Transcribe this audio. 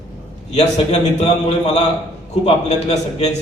या सगळ्या मित्रांमुळे मला खूप आपल्यातल्या सगळ्यांशी.